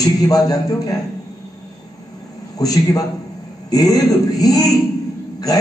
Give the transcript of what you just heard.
खुशी की बात जानते हो क्या है? खुशी की बात, एक भी।